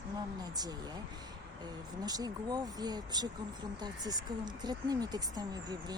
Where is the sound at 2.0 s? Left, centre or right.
Centre.